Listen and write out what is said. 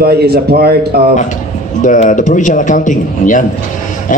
Is a part of the provincial accounting. Yan.